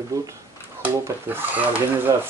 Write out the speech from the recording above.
Идут хлопоты с организацией.